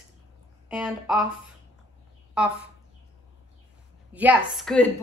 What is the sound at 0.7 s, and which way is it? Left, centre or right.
Speech, centre.